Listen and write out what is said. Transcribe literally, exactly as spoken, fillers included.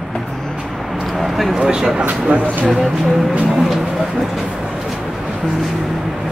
It's like a squishy.